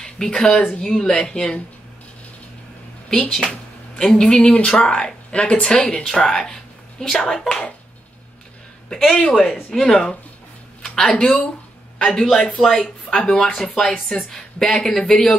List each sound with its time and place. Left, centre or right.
0.0 s speech: centre
3.1 s speech: centre
8.8 s speech: centre
12.0 s a man's voice: centre